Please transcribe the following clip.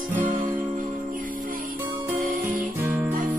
You fade away.